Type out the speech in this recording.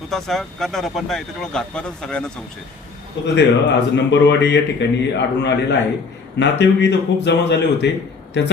तो तसा करणारा पण नाही, त्याच्यामुळे घातपाताचा सगळ्यांना संशय. मृतदेह आज नंबरवाडी या ठिकाणी आढळून आलेला आहे. नातेवाईक इथं खूप जमा झाले होते. त्यांचा.